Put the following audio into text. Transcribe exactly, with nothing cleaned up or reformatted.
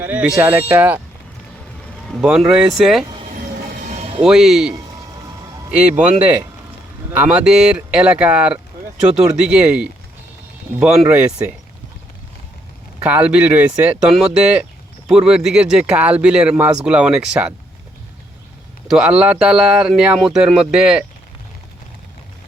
বিশাল একটা বন রয়েছে। ওই এই বন্দে আমাদের এলাকার চতুর্দিকেই বন রয়েছে, খাল বিল রয়েছে। তন্মধ্যে পূর্বের দিকের যে খাল বিলের মাছগুলা অনেক স্বাদ। তো আল্লাহ তালার নিয়ামতের মধ্যে।